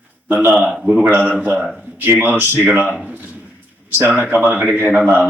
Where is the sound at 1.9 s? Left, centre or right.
Right.